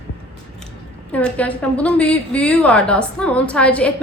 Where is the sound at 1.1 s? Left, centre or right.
Centre.